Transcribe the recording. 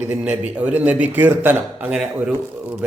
നബി, ഒരു നബി കീർത്തനം, അങ്ങനെ ഒരു.